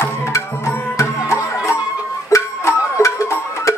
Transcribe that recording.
(no speech)